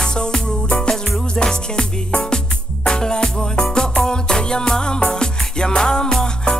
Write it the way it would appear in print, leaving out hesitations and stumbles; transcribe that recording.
So rude as can be. Lad boy, go home to your mama, your mama.